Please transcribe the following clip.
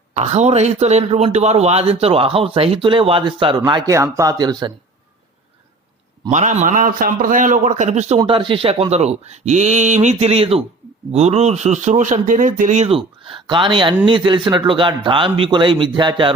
అహం రహితులైనటువంటి వారు వాదించరు, అహం సహితులే వాదిస్తారు, నాకే అంతా తెలుసని. మన సంప్రదాయంలో కూడా కనిపిస్తూ ఉంటారు శిష్య కొందరు, ఏమీ తెలియదు, గురు శుశ్రూష అంటేనే తెలియదు, కానీ అన్నీ తెలిసినట్లుగా డాంబికులై మిథ్యాచారు.